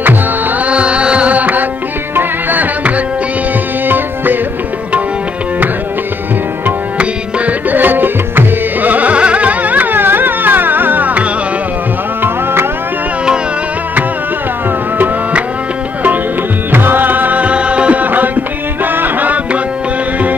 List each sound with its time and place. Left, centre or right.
0.7 s music: right
2.1 s tabla: right
3.8 s music: right
7.0 s music: right
7.7 s music: right
16.7 s music: right